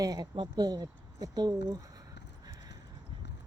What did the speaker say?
กมาเปิดประตู